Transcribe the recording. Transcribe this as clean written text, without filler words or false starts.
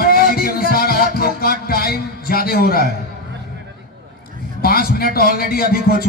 के अनुसार आप लोग का टाइम ज्यादा हो रहा है, 5 मिनट ऑलरेडी अधिक हो चुका।